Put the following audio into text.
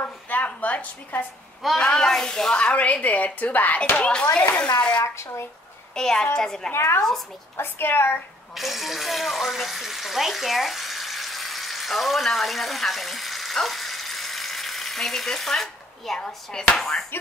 That much because well, I already did. Well, I already did. Too bad. Well, it doesn't matter actually. Yeah, it doesn't matter. Now, It's just making. Let's get our baking soda or mixing soda. Wait there. Oh, no, Alina doesn't have any. Oh, maybe this one? Yeah, let's try Here's more. You